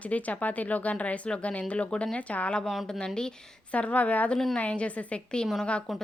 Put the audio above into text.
ఇది చపాతీలో కానీ రైస్లో కానీ ఎందులో కూడా చాలా బాగుంటుందండి. సర్వ వ్యాధులను నయం చేసే శక్తి ఈ మునగాకు ఉంటుంది.